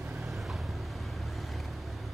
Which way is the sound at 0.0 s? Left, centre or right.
Centre.